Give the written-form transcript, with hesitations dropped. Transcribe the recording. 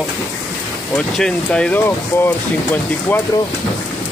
82 por 54.